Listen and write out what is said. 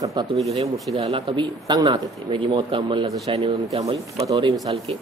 करता तुम्हें जो है मुर्शिद आला कभी तंग ना आते थे। मेरी मौत का अमल, हज़रत शाह का अमल बतौर मिसाल के।